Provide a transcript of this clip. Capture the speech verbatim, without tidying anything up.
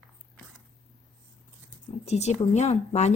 뒤집으면.